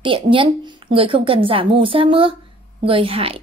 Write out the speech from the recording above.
Tiện nhân, ngươi không cần giả mù sa mưa, ngươi hại.